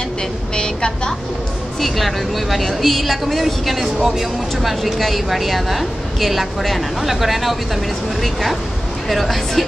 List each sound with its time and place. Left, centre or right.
0.6 s a woman's voice: left
1.8 s a woman's voice: centre
4.0 s speech: centre
4.6 s a woman's voice: centre